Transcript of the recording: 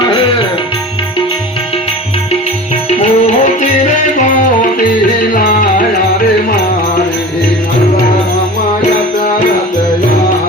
મોતી રે ગોતી લાયા રે મારે.